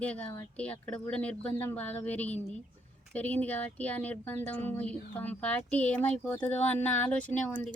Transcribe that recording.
కాబట్టి అక్కడ కూడా నిర్బంధం బాగా పెరిగింది కాబట్టి ఆ నిర్బంధం పార్టీ ఏమైపోతుందో అన్న ఆలోచనే ఉంది.